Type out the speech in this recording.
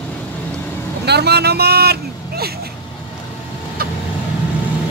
Om Darman aman.